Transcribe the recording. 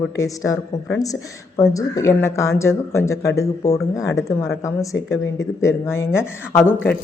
டேஸ்ட்டாக இருக்கும் ஃப்ரெண்ட்ஸ். கொஞ்சம் எண்ணெய் காஞ்சதும் கொஞ்சம் கடுகு போடுங்க. அடுத்து மறக்காமல் சேர்க்க வேண்டியது பெருங்காயங்க. அதுவும்.